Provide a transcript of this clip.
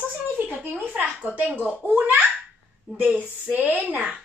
Eso significa que en mi frasco tengo una decena.